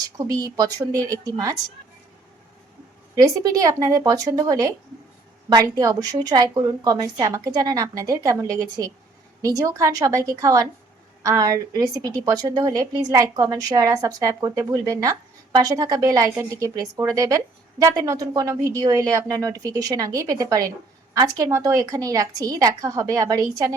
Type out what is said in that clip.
খুবই পছন্দের একটি মাছ। রেসিপিটি আপনাদের পছন্দ হলে বাড়িতে অবশ্যই ট্রাই করুন, কমেন্টসে আমাকে জানান আপনাদের কেমন লেগেছে। নিজেও খান, সবাইকে খাওয়ান। আর রেসিপিটি পছন্দ হলে please like, comment, share R subscribe করতে ভুলবেন না। পাশে থাকা বেল আইকনটিকে প্রেস করে দেবেন, যাতে নতুন কোনো ভিডিও এলে আপনার নোটিফিকেশন আগেই পেতে পারেন। আজকের মতো এখানেই রাখছি, দেখা হবে আবার এই চ্যানেল।